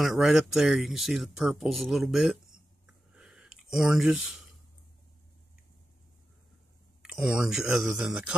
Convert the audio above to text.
Right up there, you can see the purples a little bit. Oranges. Orange other than the